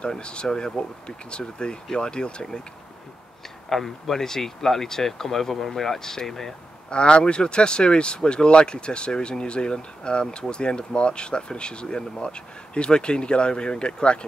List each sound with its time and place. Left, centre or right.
0.2 s speech: left
0.5 s speech: left
1.0 s speech: left
3.6 s speech: centre
6.9 s speech: left